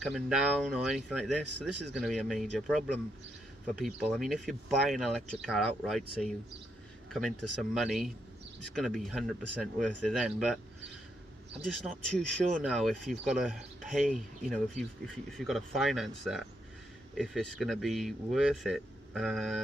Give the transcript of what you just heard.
Coming down or anything like this. So this is going to be a major problem for people. I mean, if you buy an electric car outright, say you come into some money, it's going to be 100% worth it then. But I'm just not too sure now if you've got to pay, you know, if you've got to finance that, if it's going to be worth it.